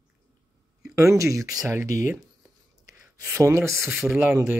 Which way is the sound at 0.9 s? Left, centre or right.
Right.